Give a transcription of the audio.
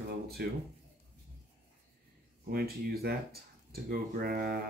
Level 2. Going to use that to go grab.